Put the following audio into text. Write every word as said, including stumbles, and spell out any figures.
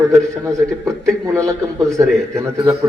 प्रदर्शनासाठी प्रत्येक मुलाला कंपल्सरी आहे, त्यांना त्याचा.